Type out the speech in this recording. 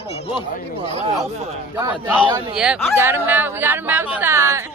Yep, we got him out. We got him outside.